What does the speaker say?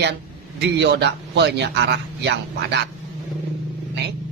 Dioda penyearah yang padat. Nih.